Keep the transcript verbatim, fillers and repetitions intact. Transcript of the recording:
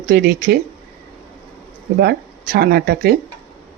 রেখে এবার ছানাটাকে।